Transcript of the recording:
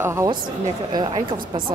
Haus in der Einkaufspassage.